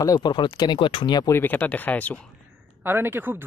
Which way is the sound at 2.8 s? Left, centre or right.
Right.